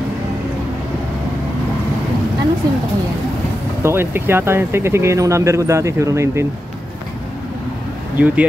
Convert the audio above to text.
Anong SIM to, kuya? Talk and text yata yun, kasi ganyan ang number ko dati, 019. UTI.